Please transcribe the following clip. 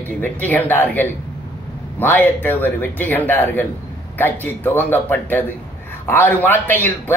வெற்றி கண்டார்கள். மாயத்தேவர் வெற்றி கண்டார்கள். கட்சி துவங்கப்பட்டது. 6 மாத்தையில்.